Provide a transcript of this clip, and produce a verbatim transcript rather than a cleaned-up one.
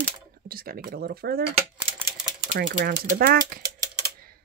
I just gotta get a little further. Crank around to the back.